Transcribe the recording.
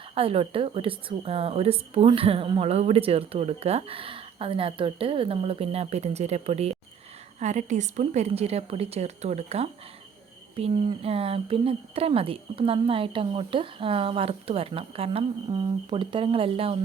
അതിലോട്ട് ഒരു സ്പൂൺ മുളക് പൊടി ചേർത്ത് കൊടുക്കുക. അതിനകത്തോട്ട് നമ്മൾ പിന്നെ പെരുംജീരകപ്പൊടി 1/2 ടീസ്പൂൺ പെരുംജീരകപ്പൊടി ചേർത്ത് കൊടുക്കാം. പിന്നെ ഇത്രയും മതി. അപ്പം നന്നായിട്ട് അങ്ങോട്ട് വറുത്ത് വരണം. കാരണം പൊടിത്തരങ്ങളെല്ലാം.